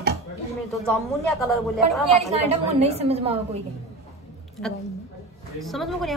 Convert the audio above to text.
मैं तो जामुनिया कलर बोलिया। पर यार कांडा मो नहीं समझ में आवे कोई के। समझ में कोनी।